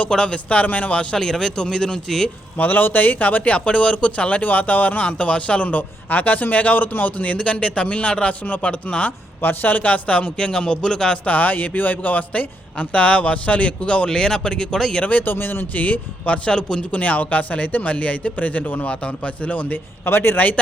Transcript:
కూడా విస్తారమైన వర్షాలు 29 నుంచి మొదలవుతాయి. కాబట్టి అప్పటి వరకు చల్లటి వాతావరణం, అంత వర్షాలు ఉండవు. ఆకాశం మేఘావృతం అవుతుంది. ఎందుకంటే తమిళనాడు రాష్ట్రంలో పడుతున్న వర్షాలు కాస్త, ముఖ్యంగా మబ్బులు కాస్త ఏపీ వైపుగా వస్తాయి. అంత వర్షాలు ఎక్కువగా లేనప్పటికీ కూడా 29 నుంచి వర్షాలు పుంజుకునే అవకాశాలు అయితే మళ్ళీ అయితే ప్రజెంట్ ఉన్న వాతావరణ పరిస్థితిలో ఉంది. కాబట్టి.